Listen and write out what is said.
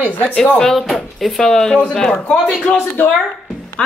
Let's go. It fell out. Close the door. Kobe, close the door.